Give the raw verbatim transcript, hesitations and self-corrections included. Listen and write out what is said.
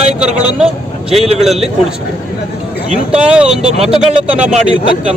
ನಾಯಕರುಗಳನ್ನು ಜೈಲುಗಳಲ್ಲಿ ಕುಳಿಸಿದರು. ಇಂಥ ಒಂದು ಮತಗಳ್ಳತನ ಮಾಡಿರ್ತಕ್ಕಂಥ.